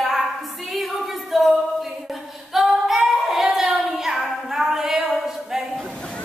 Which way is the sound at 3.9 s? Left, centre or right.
Centre.